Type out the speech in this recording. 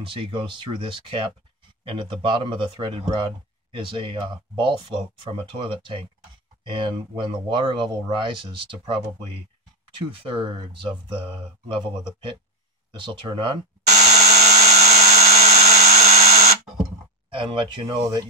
Goes through this cap, and at the bottom of the threaded rod is a ball float from a toilet tank. And when the water level rises to probably 2/3 of the level of the pit, this will turn on and let you know that.